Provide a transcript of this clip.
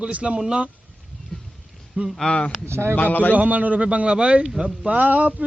ইসলাম মুন্না, শায়খ আব্দুর রহমান ওরফে বাংলা ভাই।